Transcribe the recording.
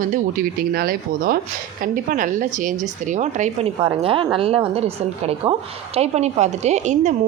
வந்து ஊட்டி விட்டிங்கனாலே போதும், கண்டிப்பாக நல்ல சேஞ்சஸ் தெரியும். ட்ரை பண்ணி பாருங்கள், நல்லா வந்து ரிசல்ட் கிடைக்கும். ட்ரை பண்ணி பார்த்துட்டு இந்த